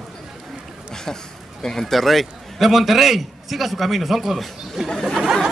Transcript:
De Monterrey. De Monterrey. Siga su camino, son codos.